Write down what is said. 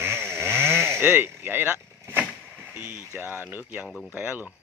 Ê, gãy đó. Y chà, nước văng tung té luôn.